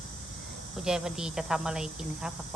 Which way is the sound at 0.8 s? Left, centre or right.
Centre.